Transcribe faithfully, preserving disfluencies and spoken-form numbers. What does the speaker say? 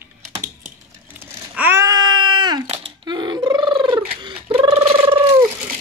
Ah!